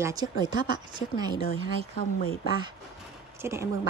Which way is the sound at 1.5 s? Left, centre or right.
Left.